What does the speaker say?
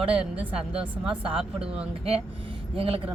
இருந்து சந்தோஷமாக சாப்பிடுவோங்க. எங்களுக்கு.